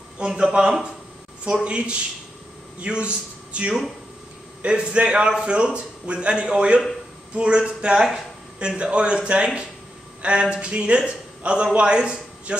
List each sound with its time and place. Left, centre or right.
0.2 s a man's voice: centre